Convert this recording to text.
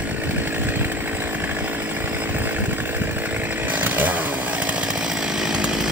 (no speech)